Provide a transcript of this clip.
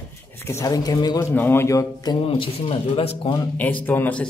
Es que saben que, amigos, no, yo tengo muchísimas dudas con esto. No sé.